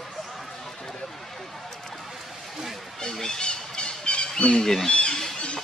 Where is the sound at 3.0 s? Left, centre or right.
Centre.